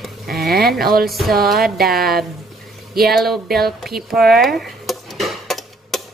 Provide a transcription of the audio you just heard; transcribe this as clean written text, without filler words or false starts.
And also the yellow bell pepper.